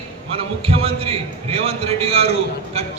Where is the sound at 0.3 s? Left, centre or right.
Right.